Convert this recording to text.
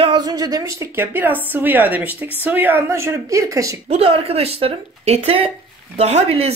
Az önce demiştik ya, biraz sıvı yağ demiştik. Sıvı yağından şöyle bir kaşık. Bu da arkadaşlarım ete daha bir